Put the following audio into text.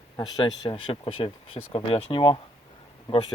Na szczęście szybko się wszystko wyjaśniło. Gościu